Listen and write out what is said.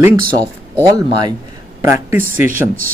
Links of all my practice sessions.